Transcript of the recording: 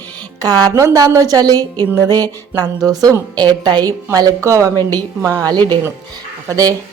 കാരണം എന്താന്ന് വെച്ചാൽ ഇന്നതേ നന്ദൂസും ഏട്ടായും മലക്കും ആവാൻ വേണ്ടി മാലിടേണ്. അപ്പം ദേ.